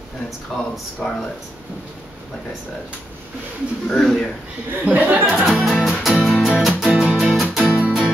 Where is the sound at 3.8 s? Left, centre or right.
Centre.